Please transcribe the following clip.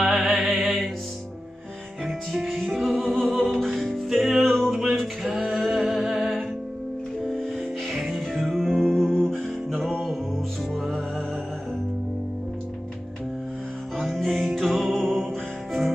Empty people filled with care, headed who knows where. On they go.